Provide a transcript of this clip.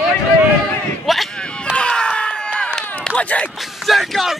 What? What? Jacob!